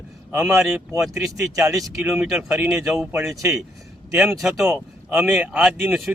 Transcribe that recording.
અમારે 35થી 40 કિલોમીટર ફરીને જવું પડે છે. તેમ છતાં અમે આજ દિન સુધી.